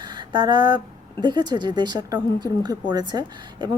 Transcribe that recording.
তারা দেখেছে যে দেশ একটা হুমকির মুখে পড়েছে এবং।